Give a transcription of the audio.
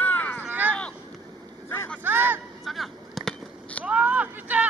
Ça vient. Oh putain.